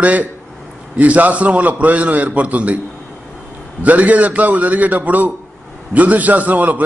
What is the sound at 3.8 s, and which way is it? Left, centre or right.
A man's voice, right.